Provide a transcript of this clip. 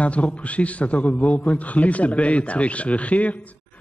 Staat erop precies, staat ook op het ballpoint. Geliefde Beatrix regeert.